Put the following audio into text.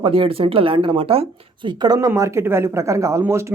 17 సెంట్ల ల్యాండ్ అనమాట. సో ఇక్కడ ఉన్న మార్కెట్ వాల్యూ ప్రకారంగా ఆల్మోస్ట్.